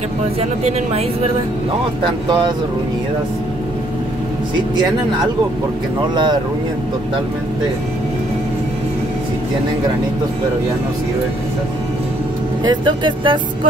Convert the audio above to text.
Que pues ya no tienen maíz, ¿verdad? No, están todas ruñidas. Sí tienen algo, porque no la ruñen totalmente. Sí tienen granitos, pero ya no sirven esas. Esto que estás